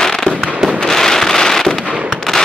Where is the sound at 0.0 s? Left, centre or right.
Centre.